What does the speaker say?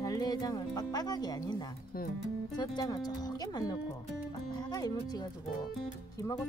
달래장을 빡빡하게 아니나. 응. 젖장을 조금만 넣고 빡빡하게 묻혀가지고 김하고.